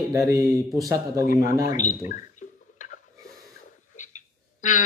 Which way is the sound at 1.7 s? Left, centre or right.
Left.